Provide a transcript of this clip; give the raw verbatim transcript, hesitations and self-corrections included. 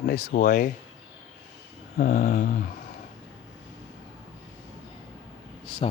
ได้สวย เอ่อ เสา